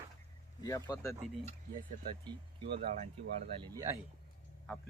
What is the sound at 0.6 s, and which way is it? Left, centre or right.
Speech, centre.